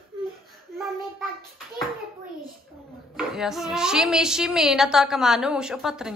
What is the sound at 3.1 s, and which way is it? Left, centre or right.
A woman's voice, centre.